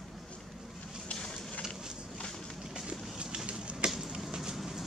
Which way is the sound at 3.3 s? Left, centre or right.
Right.